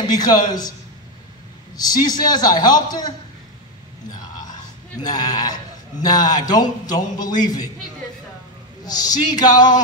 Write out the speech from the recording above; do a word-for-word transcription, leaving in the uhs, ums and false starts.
Because she says I helped her. Nah, nah, nah, don't, don't believe it. He did so. She got on.